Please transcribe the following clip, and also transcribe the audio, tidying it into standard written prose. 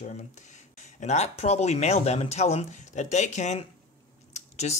German. And I probably mail them and tell them that they can just